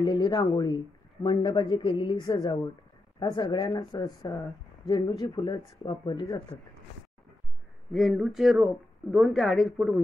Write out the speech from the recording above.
काढलेली रांगोळी, मंडपाची केलेली सजावट, ह्या सगळ्यांना सहसा झेंडूची फुलंच वापरली जातात. झेंडूचे रोप 2 ते 2.5 फूट.